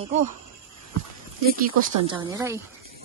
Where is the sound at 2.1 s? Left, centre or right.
Centre.